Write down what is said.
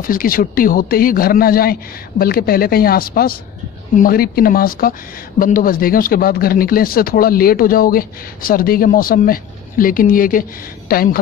Office की छुट्टी होते ही घर ना जाएं, बल्कि पहले कहीं आसपास मगरिब की नमाज़ का बंदोबस्त देखें, उसके बाद घर निकलें। इससे थोड़ा लेट हो जाओगे सर्दी के मौसम में, लेकिन ये कि टाइम।